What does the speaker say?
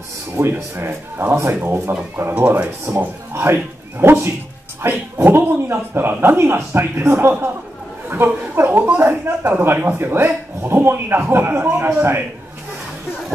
すごいですね。7歳の女の子からドアラへ質問。はい。もし、はい、子供になったら何がしたいですか？これ大人になったらとかありますけどね。子供になったら何がしたい。